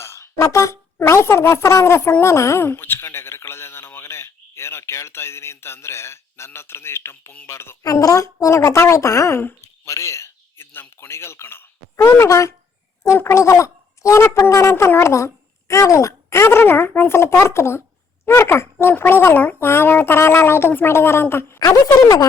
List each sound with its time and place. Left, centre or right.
0.0 s speech: left
7.9 s a woman's voice: left
14.3 s a child's voice: left
14.5 s a child's voice: left
21.6 s speech: left